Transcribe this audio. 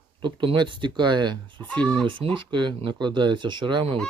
Тобто мед стікає суцільною смужкою, накладається шарами.